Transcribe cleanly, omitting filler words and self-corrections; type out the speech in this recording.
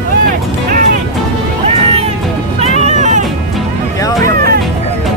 क्या हो गया?